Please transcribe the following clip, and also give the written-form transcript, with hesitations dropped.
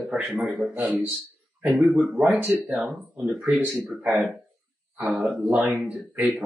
Pressure measurement values, and we would write it down on the previously prepared lined paper.